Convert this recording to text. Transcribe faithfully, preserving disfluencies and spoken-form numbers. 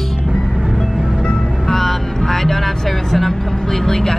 Um, I don't have service and I'm completely gutted.